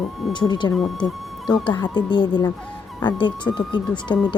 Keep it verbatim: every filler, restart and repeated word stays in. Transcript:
ঝুড়িটার মধ্যে, তো ওকে হাতে দিয়ে দিলাম। আর দেখছো তো কি দুষ্টামিটা।